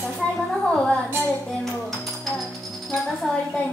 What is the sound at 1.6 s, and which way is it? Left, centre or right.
Music, centre.